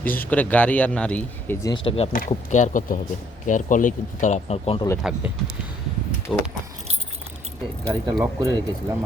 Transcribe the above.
বিশেষ করে গাড়ি আর নারী, এই জিনিসটাকে আপনি খুব কেয়ার করতে হবে। কেয়ার করলেই কিন্তু তারা আপনার কন্ট্রোলে থাকবে। তো গাড়িটা লক করে রেখেছিলাম।